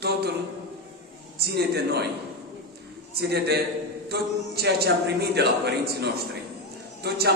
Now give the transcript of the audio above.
Totul ține de noi, ține de tot ceea ce am primit de la părinții noștri, tot ce am